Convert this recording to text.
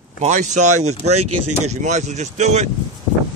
My side was breaking, so you guys, you might as well just do it.